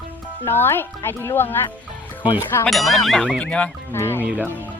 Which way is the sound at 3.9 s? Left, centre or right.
Left.